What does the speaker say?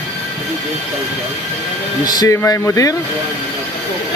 You see my mudir?